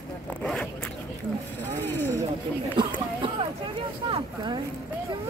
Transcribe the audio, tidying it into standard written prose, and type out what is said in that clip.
Ce l'abbiamo fatta, eh?